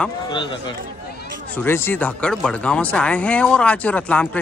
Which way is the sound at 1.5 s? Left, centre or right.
Centre.